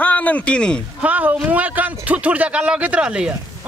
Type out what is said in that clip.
हाँ नमकीनी। हाँ हो मुँहे कान थुथुर जका लगैत रहलै।